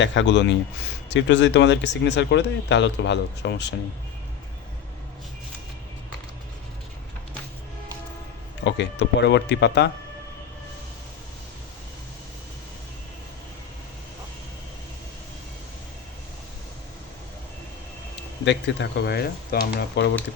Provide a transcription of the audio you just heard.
লেখাগুলো নিয়ে। চিত্র যদি তোমাদেরকে সিগনেচার করে দেয় তাহলে তো ভালো, সমস্যা নেই। ওকে, তো পরবর্তী পাতা। দেখতে থাকো ভাইরা। তো আমরা পরবর্তী।